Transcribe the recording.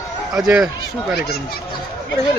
આજે શું કાર્યક્રમ છે?